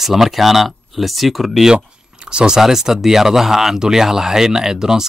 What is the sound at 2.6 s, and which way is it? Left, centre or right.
Speech, centre.